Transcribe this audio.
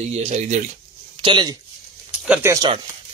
ये सारी दिहाड़ी। चले जी, करते हैं स्टार्ट।